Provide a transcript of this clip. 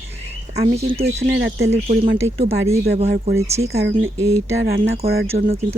আমি কিন্তু এখানে তেলের পরিমাণটা একটু বাড়িয়ে ব্যবহার করেছি, কারণ এইটা রান্না করার জন্য কিন্তু।